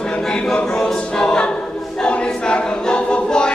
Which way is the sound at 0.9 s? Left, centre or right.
Centre.